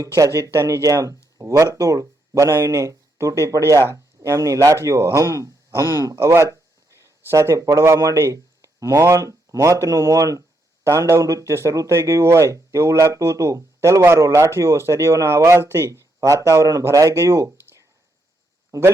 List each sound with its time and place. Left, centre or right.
0.2 s speech: right